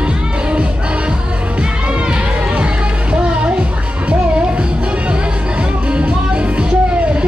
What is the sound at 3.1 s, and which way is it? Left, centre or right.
Music, right.